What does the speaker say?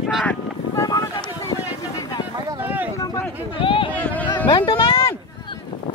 Man to man.